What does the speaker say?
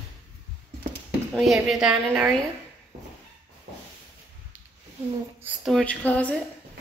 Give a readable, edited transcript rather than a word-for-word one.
We have your dining area, storage closet.